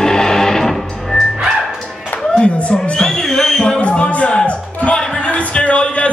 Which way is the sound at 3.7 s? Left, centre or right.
Left.